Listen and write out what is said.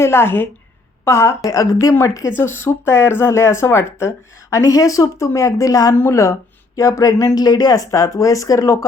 आहे. पहा, अगदी मटकीचं सूप तयार झालं आहे असं वाटतं. आणि हे सूप तुम्ही अगदी लहान मुलं किंवा प्रेग्नंट लेडी असतात, वयस्कर लोक.